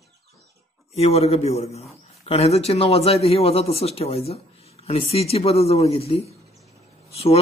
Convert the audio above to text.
ए वर्ग बी वर्ग, कारण ह्याचं चिन्ह वजा आहे तर हे वजा तसंच ठेवायचं आणि सी ची पदं जवळ घेतली. 16.